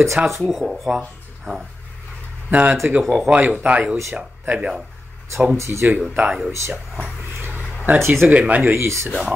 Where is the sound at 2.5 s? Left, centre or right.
Right.